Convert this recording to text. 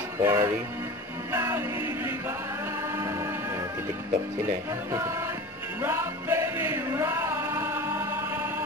Party. TikTok sila eh.